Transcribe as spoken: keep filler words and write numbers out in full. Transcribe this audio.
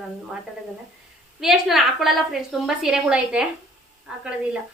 ನಾನು ಮಾತಾಡೋದನ್ನ. ವೇಸ್ಟ್ ನಾನು ಹಾಕೊಳ್ಳಲ್ಲ ಫ್ರೆಂಡ್ಸ್, ತುಂಬ ಸೀರೆಗಳೈತೆ, ಹಾಕೊಳ್ಳೋದಿಲ್ಲ.